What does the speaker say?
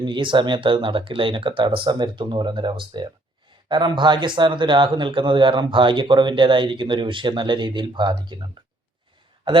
ഈ സമയത്ത് അത് നടക്കില്ല, അതിനൊക്കെ തടസ്സം വരുത്തും എന്ന് പറയുന്നൊരവസ്ഥയാണ്. കാരണം ഭാഗ്യസ്ഥാനത്ത് രാഹു നിൽക്കുന്നത് കാരണം ഭാഗ്യക്കുറവിന്റേതായിരിക്കുന്ന ഒരു വിഷയം നല്ല രീതിയിൽ ബാധിക്കുന്നുണ്ട്. അത്.